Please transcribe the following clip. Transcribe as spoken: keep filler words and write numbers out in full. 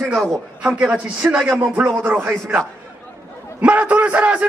생각하고 함께 같이 신나게 한번 불러보도록 하겠습니다. 마라톤을 사랑하시는